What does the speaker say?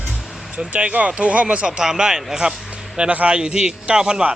สนใจก็โทรเข้ามาสอบถามได้นะครับ ในราคาอยู่ที่ 9,000 บาท